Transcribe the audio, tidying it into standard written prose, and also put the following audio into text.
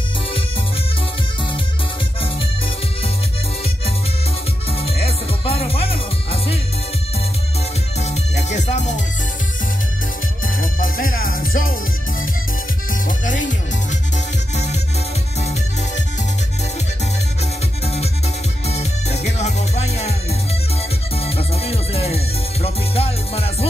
Ese compadre, muévelo, así. Y aquí estamos con Palmera Show, con cariño. Y aquí nos acompañan los amigos de Tropical Mar Azul.